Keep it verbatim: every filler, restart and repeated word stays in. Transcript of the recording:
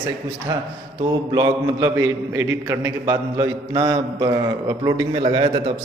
ऐसा ही कुछ था। तो ब्लॉग मतलब एडिट करने के बाद मतलब इतना अपलोडिंग में लगाया था तब।